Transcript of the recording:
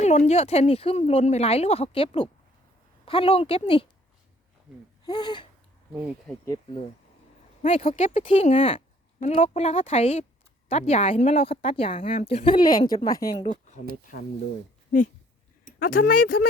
หล่นเยอะแทนนี่ขึ้นหล่นไม่หลายหรือว่าเขาเก็บลูกพันลงเก็บนี่ ไม่มีใครเก็บเลย ไม่เขาเก็บไปทิ้งอ่ะ มันรกเวลาเขาไถตัดหญ้าเห็นไหมเราเขาตัดหญ้างามจนแรงจนมาแหงดู เขาไม่ทำเลย เอาทำไม